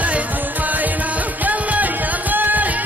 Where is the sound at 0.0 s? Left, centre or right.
Right.